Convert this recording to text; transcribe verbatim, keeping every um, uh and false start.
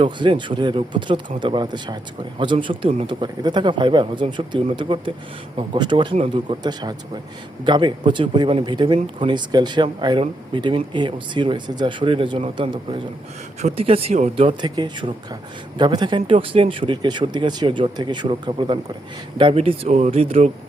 Oxidant শরীরের রোগ প্রতিরোধ ক্ষমতা বাড়াতে সাহায্য করে, হজম শক্তি উন্নত করে। এতে থাকা ফাইবার হজম শক্তি উন্নত করতে ও কোষ্ঠকাঠিন্য দূর করতে সাহায্য করে। গাবে প্রচুর পরিমাণে ভিটামিন, খনিজ, calcium, iron, vitamin A O C রয়েছে, যা শরীরের জন্য অত্যন্ত প্রয়োজন। সর্দি কাশি ও জ্বর থেকে সুরক্ষা। গাবে থাকা অ্যান্টিঅক্সিডেন্ট শরীরকে সর্দি কাশি ও জ্বর থেকে সুরক্ষা প্রদান করে। ডায়াবেটিস ও হৃদরোগ।